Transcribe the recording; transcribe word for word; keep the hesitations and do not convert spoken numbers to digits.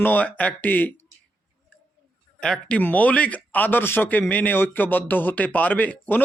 একটি একটি মৌলিক আদর্শকে মেনে ঐক্যবদ্ধ হতে পারবে? কোনো।